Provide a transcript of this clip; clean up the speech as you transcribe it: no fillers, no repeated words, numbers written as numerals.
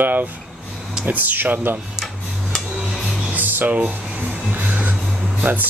Valve, it's shut down. So let's